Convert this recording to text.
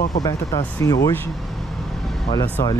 A coberta tá assim hoje. Olha só,